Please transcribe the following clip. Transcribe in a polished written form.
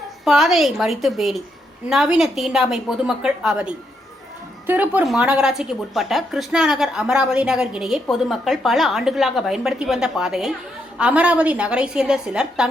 பாதையை மறித்து வேலி, நவீன தீண்டாமை, பொதுமக்கள் அவதி. திருப்பூர் மாநகராட்சிக்கு உட்பட்ட கிருஷ்ணா நகர் அமராவதி நகர் இடையே பொதுமக்கள் பல ஆண்டுகளாக பயன்படுத்தி வந்த பாதையை அமராவதி நகரை சேர்ந்த சிலர்.